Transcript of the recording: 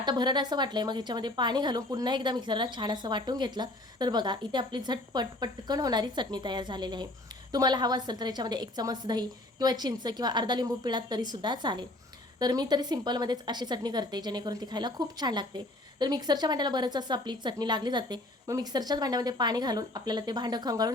आता भरड असं वाटलंय, मग ह्याच्यामध्ये पाणी घालून पुन्हा एकदा मिक्सरला छान असं वाटून घेतलं. तर बघा, इथे आपली झटपट पटकन होणारी चटणी तयार झालेली आहे. तुम्हाला हवं असेल तर याच्यामध्ये एक चमच दही किंवा चिंच किंवा अर्धा लिंबू पिळात तरीसुद्धा चालेल. तर मी तरी सिम्पलमध्येच अशी चटणी करते, जेणेकरून ती खायला खूप छान लागते. तर मिक्सरच्या भांड्याला बरंच असं आपली चटणी लागली जाते. मग मिक्सरच्याच भांड्यामध्ये पाणी घालून आपल्याला ते भांडं खंगाळून.